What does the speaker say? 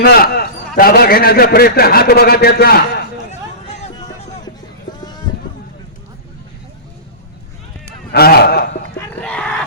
ताबा घेण्याचा प्रयत्न, हात बघा त्याचा. हा.